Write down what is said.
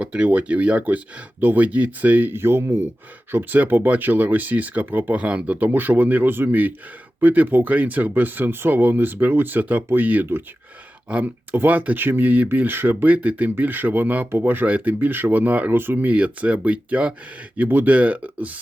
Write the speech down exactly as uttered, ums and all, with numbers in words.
Патріотів. Якось доведіть це йому, щоб це побачила російська пропаганда. Тому що вони розуміють, бити по українцях безсенсово, вони зберуться та поїдуть. А вата, чим її більше бити, тим більше вона поважає, тим більше вона розуміє це биття і буде.